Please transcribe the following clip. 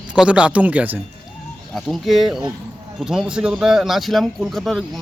কতটা আতঙ্কে আছেন? আতঙ্কে প্রথম অবস্থায় যতটা না ছিলাম, কলকাতার।